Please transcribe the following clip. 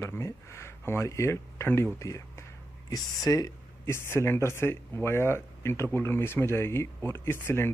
में हमारी एयर ठंडी होती है। इससे इस सिलेंडर से वाया इंटरकूलर में इसमें जाएगी और इस सिलेंडर।